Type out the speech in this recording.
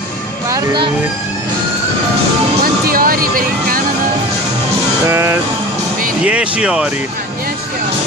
Guarda. Quanti ori per il Canada? 10 ori. Ah, 10 ori.